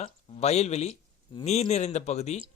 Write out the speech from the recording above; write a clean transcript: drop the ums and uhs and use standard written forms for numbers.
வயல்வெளி, நீர் நிறைந்த பகுதி.